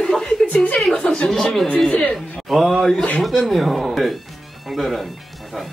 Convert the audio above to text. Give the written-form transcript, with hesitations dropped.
이거 진실인 거잖아요. 진심이네. 진실. 와, 이게 잘못됐네요. 네, 형들은 항상.